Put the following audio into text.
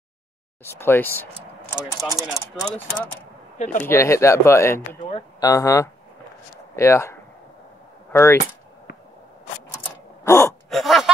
This place. Okay, so I'm gonna throw this up. You're gonna hit that button. The door. Uh-huh. Yeah. Hurry.